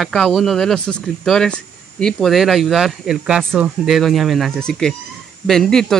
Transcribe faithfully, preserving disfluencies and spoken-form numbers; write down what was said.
A cada uno de los suscriptores y poder ayudar el caso de doña Venancia. Así que bendito.